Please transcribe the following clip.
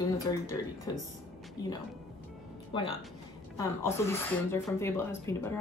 That's already dirty because, you know, why not? Also, these spoons are from Fable. It has peanut butter.